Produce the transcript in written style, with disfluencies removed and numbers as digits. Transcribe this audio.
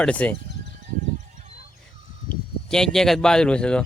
છે, ક્યાંક ક્યાંક જ બાજરું છે તો.